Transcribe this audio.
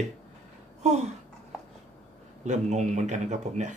เริ่มงงเหมือนกันนะครับผมเนี่ย